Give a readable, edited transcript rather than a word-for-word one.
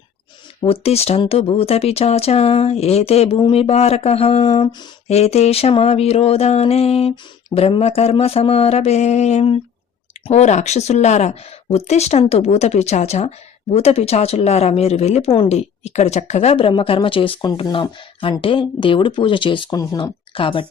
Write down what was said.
ఉత్తిష్టంతు భూతపిశాచ ఏతే భూమి బారకః ఏతేషమా విరోధానే బ్రహ్మకర్మ సమారభే. ఓ రాక్షసుల్లారా, ఉత్తిష్టంతు భూతపిశాచ, భూతపిశాచుల్లారా మీరు వెళ్ళిపోండి, ఇక్కడ చక్కగా బ్రహ్మకర్మ చేసుకుంటున్నాం, అంటే దేవుడి పూజ చేసుకుంటున్నాం. కాబట్టి.